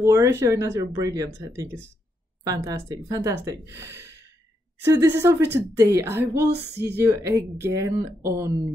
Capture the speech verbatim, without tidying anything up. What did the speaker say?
Showing us your brilliance, I think is fantastic, fantastic. So this is all for today. I will see you again on